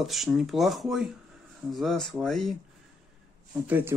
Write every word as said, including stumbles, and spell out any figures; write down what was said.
Достаточно неплохой за свои вот эти.